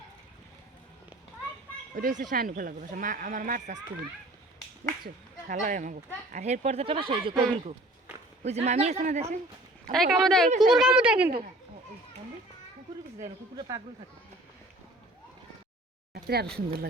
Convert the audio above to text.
ওইটা হচ্ছে শানু খোলা বাসা, মা আমার মার চাষ বোন, বুঝছো? খালা হয় আমাকে। আর হের পর্দাটা বাসা ওই যে কবির গো, ওই যে মামি আছে না দেশে। তাই কামড় দেয়, কুকুর কামড় দেয় কিন্তু। কুকুরের কাছে যায় না, কুকুরে পাগল থাকে। রাত্রে আরো সুন্দর লাগে।